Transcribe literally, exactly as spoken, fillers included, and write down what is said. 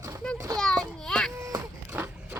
Nó kêu nhẹ.